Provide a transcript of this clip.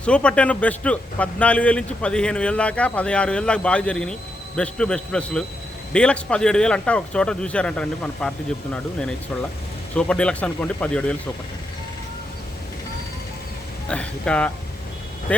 Super 10 best 14,000 నుంచి 15,000 దాకా, 16,000 దాకా బాగా జరిగినాయి. Best best ప్లస్లు. డీలక్స్ 17,000 అంట ఒక చోట చూశారంటండి, మన పార్టీ చెప్తున్నాడు, నేనైతే చూడాల. సూపర్ డీలక్స్ అనుకోండి 17,000 సూపర్ 10. ఇక.